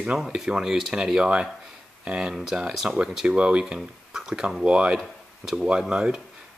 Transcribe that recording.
Signal. If you want to use 1080i and it's not working too well, you can click on wide into wide mode.